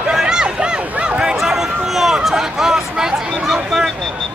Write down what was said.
Okay, tackle 4, turn and pass, Red's going to drop back.